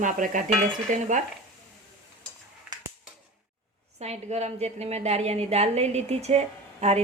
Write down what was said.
આપણે કાઢી લેશું તેને બહાર. 60 ગ્રામ જેટલી મેં દાળિયાની દાળ લઈ લીધી છે. આ.